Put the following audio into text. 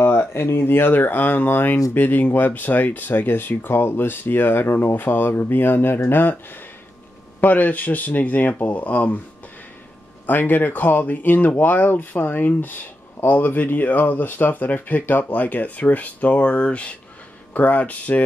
Any of the other online bidding websites, I guess you'd call it Listia. I don't know if I'll ever be on that or not, but it's just an example. I'm gonna call the In the Wild finds all the stuff that I've picked up, like at thrift stores, garage